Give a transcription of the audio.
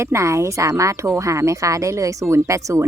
ไหนสามารถโทรหาแม่ค้าได้เลย 080